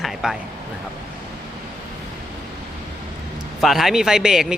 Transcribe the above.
หายไปนะครับ ฝาท้ายมีไฟเบรกมี